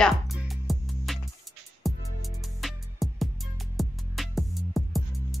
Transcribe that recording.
Ja.